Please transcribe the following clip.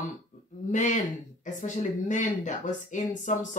Men, especially men that was in some sort.